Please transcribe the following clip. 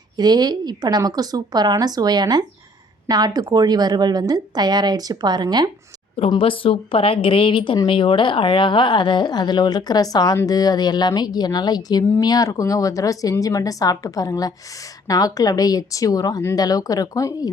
இதே இப்போ நமக்கு சூப்பரான சுவையான நாட்டுக்கோழி வறுவல் வந்து தயாராகிடுச்சு பாருங்கள். ரொம்ப சூப்பராக கிரேவி தன்மையோடு அழகாக அதில் இருக்கிற சாந்து அது எல்லாமே நல்லா எம்மியாக இருக்குங்க. ஒரு தடவை செஞ்சு மட்டும் சாப்பிட்டு பாருங்களேன், நாக்கில் அப்படியே எச்சி ஊறும், அந்த அளவுக்கு இருக்கும்.